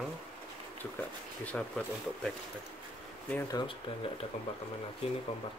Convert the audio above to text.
Juga bisa buat untuk backpack. Ini yang dalam sudah nggak ada kompartemen lagi, ini kompartemen.